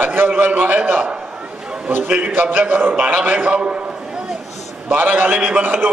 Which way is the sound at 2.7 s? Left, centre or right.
Right.